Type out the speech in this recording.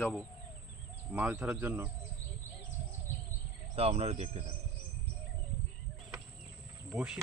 যাব মাছ ধরার জন্য, তা আপনারা দেখতে থাকুন। বড়শি।